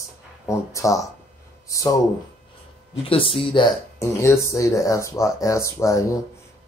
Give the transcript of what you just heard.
On top. So you can see that in here say the SYS right here.